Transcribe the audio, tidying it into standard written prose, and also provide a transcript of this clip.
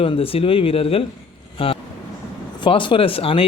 வந்த சிலுவை வீரர்கள் பாஸ்பரஸ் அணை.